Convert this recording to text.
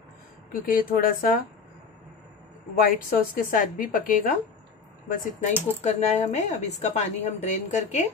क्योंकि ये थोड़ा सा वाइट सॉस के साथ भी पकेगा। बस इतना ही कुक करना है हमें। अब इसका पानी हम ड्रेन करके।